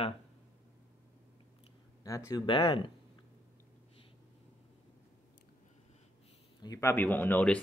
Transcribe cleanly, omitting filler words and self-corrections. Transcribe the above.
Not too bad. You probably won't notice.